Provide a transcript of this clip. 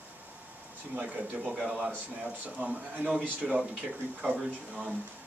Seemed like Dibble got a lot of snaps. I know he stood out in kick coverage.